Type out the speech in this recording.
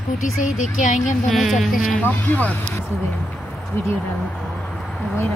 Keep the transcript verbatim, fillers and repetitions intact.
Scooty से ही देख के आएंगे हम दोनों, चलते हैं। की बात सुबह वीडियो डालो वही।